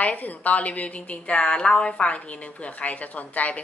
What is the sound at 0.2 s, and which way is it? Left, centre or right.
A woman's voice, left.